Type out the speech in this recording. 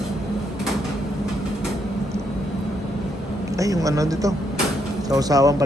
Ay, yung ano dito. Sausawan pala.